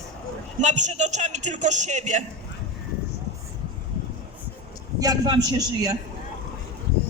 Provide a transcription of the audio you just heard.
Ma przed oczami tylko siebie. Jak wam się żyje?